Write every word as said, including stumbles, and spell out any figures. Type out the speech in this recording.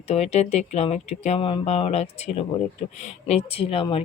তো এটা দেখলাম একটু কেমন ভালো লাগছিল বলে একটু নিচ্ছিলাম আর।